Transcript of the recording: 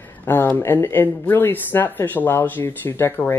And really, Snapfish allows you to decorate.